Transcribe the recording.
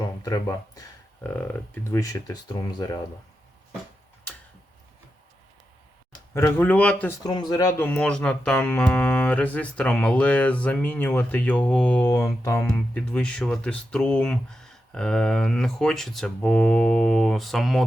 Вам треба підвищити струм заряду. Регулювати струм заряду можна там резистором, але замінювати його, там, підвищувати струм не хочеться, бо сам